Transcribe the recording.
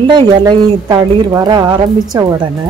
இலை தளிர் வர ஆரம்பித்த உடனே.